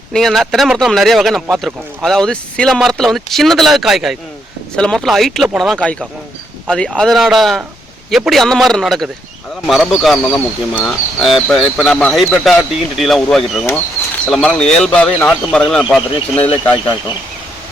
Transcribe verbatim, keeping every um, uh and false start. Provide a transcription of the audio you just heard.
நீங்கள் தென்னை மரத்தை நம்ம நிறைய வகை நம்ம பார்த்துருக்கோம். அதாவது சில மரத்தில் வந்து சின்னதில் காய் காய்க்கும், சில மரத்தில் ஹைட்டில் போனால் தான் காய் காய்க்கும். அது அதனோட எப்படி அந்த மாதிரி நடக்குது? அதெல்லாம் மரபு காரணம் தான் முக்கியமாக. இப்போ இப்போ நம்ம ஹைப்ரிட்டாக டீ டீலாம் உருவாக்கிட்டு இருக்கோம். சில மரங்கள் இயல்பாகவே நாட்டு மரங்கள் நான் பார்த்துருக்கேன், சின்னதுலேயே காய் காய்க்கும்.